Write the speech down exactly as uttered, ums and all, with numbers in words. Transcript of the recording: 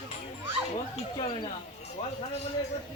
ও কিচ্ছু হবে না। বল খাবে বলে।